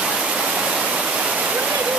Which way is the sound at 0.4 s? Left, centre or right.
Centre.